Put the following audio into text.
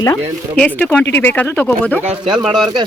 ಇಲ್ಲ, ಎಷ್ಟು ಕ್ವಾಂಟಿಟಿ ಬೇಕಾದರೂ ತಗೋಬೋದು. ಸೇಲ್ ಮಾಡೋರ್ಗೆ.